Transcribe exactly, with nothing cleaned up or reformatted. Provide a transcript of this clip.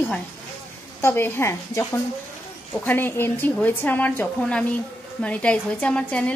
হয়। তবে হ্যাঁ, যখন ওখানে এন্ট্রি হয়েছে আমার, যখন আমি মনিটাইজ হয়েছে আমার চ্যানেল।